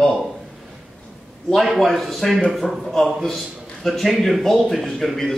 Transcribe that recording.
Volt. Likewise, the same of this, the change in voltage is going to be the